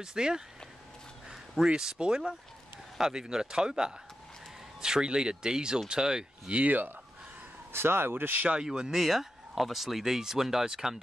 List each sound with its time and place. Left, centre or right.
0.0 s speech: centre
1.6 s speech: centre
6.5 s speech: right
7.7 s speech: right
8.6 s speech: centre
8.9 s speech: centre